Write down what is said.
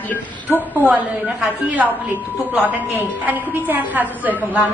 ทุกตัวเลยนะคะ ที่เราผลิตทุกๆล็อตนั่นเอง อันนี้คือพี่แจงค่ะสุดสวยของเรา